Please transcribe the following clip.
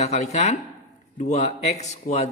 Kalikan 2x kuadrat.